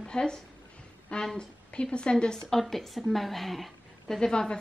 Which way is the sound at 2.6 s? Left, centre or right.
Centre.